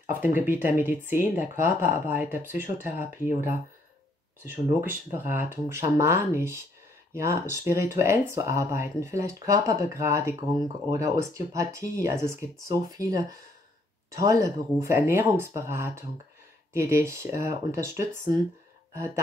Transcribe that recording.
Auf dem Gebiet der Medizin, der Körperarbeit, der Psychotherapie oder psychologischen Beratung, schamanisch, ja, spirituell zu arbeiten, vielleicht Körperbegradigung oder Osteopathie. Also es gibt so viele tolle Berufe, Ernährungsberatung, die dich unterstützen,